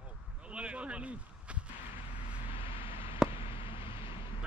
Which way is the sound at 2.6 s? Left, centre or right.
Right.